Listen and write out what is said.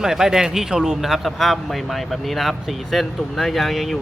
ใหม่ป้ายแดงที่โชว์รูมนะครับ สภาพใหม่ๆ แบบนี้นะครับสีเส้นตุ่มหน้ายางยังอยู่